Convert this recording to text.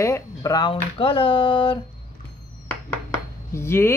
Brown colour. ये।